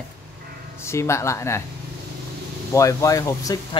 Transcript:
Xi mạ lại này. Vòi voi hộp xích thay.